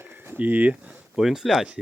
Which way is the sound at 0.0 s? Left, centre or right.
Right.